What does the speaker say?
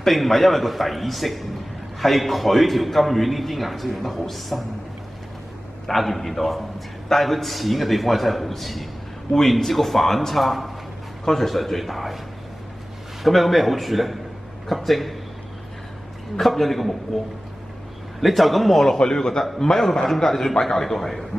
並唔係因為個底色，係佢條金魚呢啲顏色用得好深。大家見唔見到啊？但係佢淺嘅地方係真係好淺。換言之，個反差 contrast 係最大。咁有個咩好處咧？吸睛，吸引你個目光。你就咁望落去，你會覺得唔係因為佢擺中間，你就算擺隔離都係。